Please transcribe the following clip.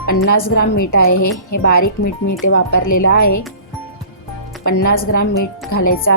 50 ग्राम मीठ आहे हे. हे बारीक मीठ मी इथे वापरलेलं आहे. 50 ग्राम मीठ घालायचं.